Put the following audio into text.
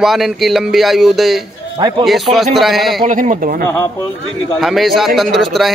भगवान इनकी लंबी आयु दे, ये स्वस्थ रहें, हमेशा तंदुरुस्त रहें।